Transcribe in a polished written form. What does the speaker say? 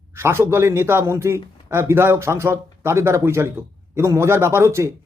শাসক দলের নেতা, মন্ত্রী, বিধায়ক, সাংসদ তাদের দ্বারা পরিচালিত। এবং মজার ব্যাপার হচ্ছে,